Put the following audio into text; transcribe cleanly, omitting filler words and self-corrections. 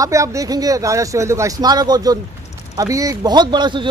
यहाँ पे आप देखेंगे राजा सुहेलदेव का स्मारक और जो अभी एक बहुत बड़ा सा जो।